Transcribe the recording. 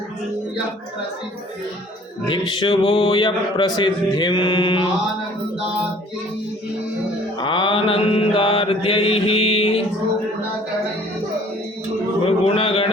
ಭೂಯಃ ಪ್ರಸಿದ್ಧಿಂ. ದಿಕ್ಷು ಭೂಯ ಪ್ರಸಿದ್ಧಿಂ. ಆನಂದಾದ್ಯೈಃ. ಆನಂದಾರ್ಧ್ಯೈಃ. ಗುಣಗಣೈಃ. ಗುಣಗಣ.